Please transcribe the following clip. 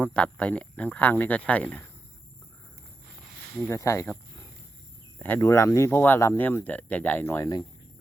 ตัดไปเนี่ยข้างๆนี่ก็ใช่นะ นี่ก็ใช่ครับ แต่ให้ดูลำนี้เพราะว่าลำนี้มันจะใหญ่หน่อยนึง